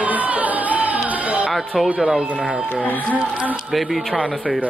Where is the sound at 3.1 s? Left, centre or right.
Right.